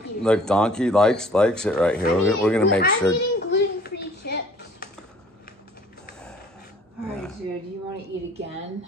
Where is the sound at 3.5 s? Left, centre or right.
Left.